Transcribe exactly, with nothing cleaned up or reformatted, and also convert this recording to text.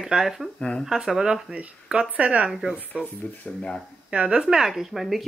Greifen. Mhm. Hast aber doch nicht. Gott sei Dank, Justus. Sie wird es ja merken. Ja, das merke ich. Mein Mickey.